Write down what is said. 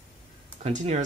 Continuous.